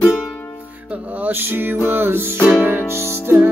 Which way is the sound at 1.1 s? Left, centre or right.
Right.